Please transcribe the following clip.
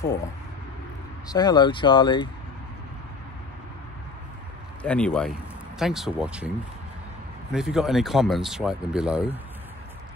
Say hello, Charlie. Anyway, thanks for watching. And if you've got any comments, write them below.